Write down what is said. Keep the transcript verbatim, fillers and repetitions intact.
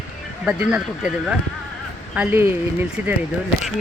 ಬದ್ರಿನಾಥ್ಗೆ ಹೋಗ್ತಾ ಇದ್ದೀವಲ್ವ, ಅಲ್ಲಿ ನಿಲ್ಸಿದ್ದಾರೆ ಇದು ಲಕ್ಷ್ಮೀ.